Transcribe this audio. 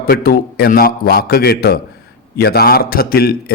പ്പെട്ടു എന്ന വാക്ക് കേട്ട് യഥാർത്ഥത്തിൽ.